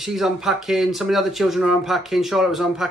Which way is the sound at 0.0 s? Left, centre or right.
Centre.